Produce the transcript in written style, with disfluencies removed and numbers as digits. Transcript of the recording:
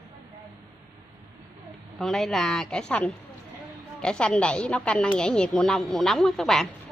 Còn đây là cải xanh. Cải xanh để nấu canh ăn giải nhiệt mùa nóng á các bạn.